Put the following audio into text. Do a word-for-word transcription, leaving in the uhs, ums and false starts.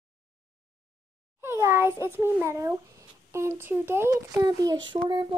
Hey guys, it's me, Meadow, and today it's gonna be a shorter vlog.